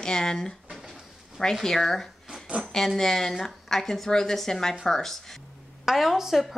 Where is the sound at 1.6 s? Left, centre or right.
Centre.